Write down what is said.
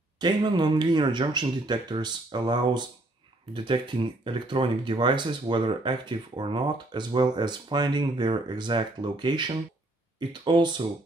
Kaimen nonlinear junction detectors allows detecting electronic devices, whether active or not, as well as finding their exact location. It also